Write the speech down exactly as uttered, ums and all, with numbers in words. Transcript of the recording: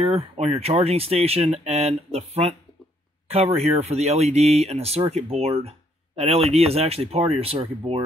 On your charging station and the front cover here for the L E D and the circuit board. That L E D is actually part of your circuit board.